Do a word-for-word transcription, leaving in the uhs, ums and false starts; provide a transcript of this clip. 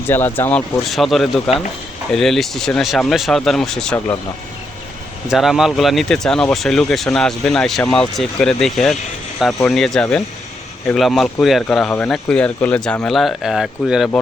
জেলা জামালপুর সদরের দোকান, রেল স্টেশনের সামনে সর্দার মসজিদ সংলগ্ন। যারা মালগুলা নিতে চান অবশ্যই লোকেশনে আসবেন, আইসা মাল চেক করে দেখে তারপর নিয়ে যাবেন। এগুলা মাল কুরিয়ার করা হবে না, কুরিয়ার করলে ঝামেলা, কুরিয়ারে।